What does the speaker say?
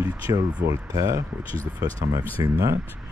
Liceul Voltaire, which is the first time I've seen that.